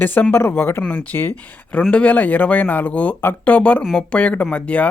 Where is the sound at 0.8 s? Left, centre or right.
Left.